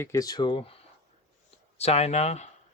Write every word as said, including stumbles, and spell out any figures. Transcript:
কিছু চায়না।